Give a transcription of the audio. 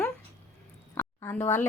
అందువల్ల.